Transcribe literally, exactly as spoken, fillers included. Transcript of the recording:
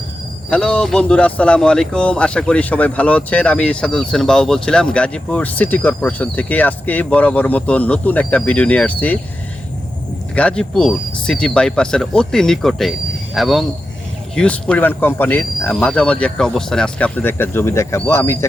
Hello বন্ধুরা, আসসালামু আলাইকুম। আশা করি সবাই ভালো আছেন। আমি সাদুল হোসেন বাবু বলছিলাম গাজীপুর সিটি কর্পোরেশন থেকে। আজকে বরাবর মতো নতুন একটা ভিডিও নিয়ে আসছি গাজীপুর সিটি বাইপাসের অতি নিকটে এবং হিউজ পরিমাণ কোম্পানির মাঝামাঝি একটা অবস্থানে আজকে আপনাদের একটা জমি দেখাবো। আমি।